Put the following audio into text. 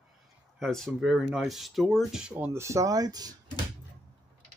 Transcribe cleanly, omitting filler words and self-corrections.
Has some very nice storage on the sides.